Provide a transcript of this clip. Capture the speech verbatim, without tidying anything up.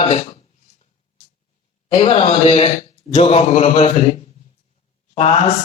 দেখো, এইবার আমাদের যোগ অঙ্কগুলো করে ফেলি। পাঁচ।